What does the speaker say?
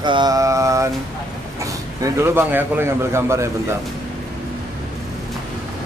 Kan. Ini dulu Bang ya, aku lagi ngambil gambar ya bentar.